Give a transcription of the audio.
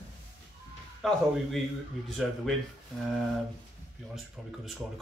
I thought we deserved the win. To be honest, we probably could have scored a